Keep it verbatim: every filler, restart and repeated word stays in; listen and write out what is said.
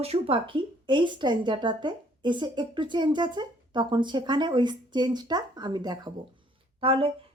পশু পাখি এই স্ট্যাঞ্জাটাতে এসে একটু চেঞ্জ আছে, তখন সেখানে ওই চেঞ্জটা আমি দেখাবো। তাহলে।